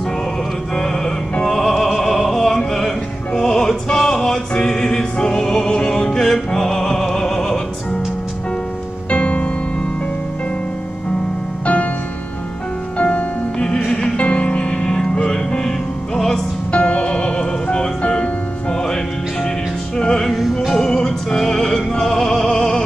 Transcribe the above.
Zu dem Mann, Gott hat sie so gemacht. Die Liebe liebt das Wandern, fein Liebchen, gute Nacht.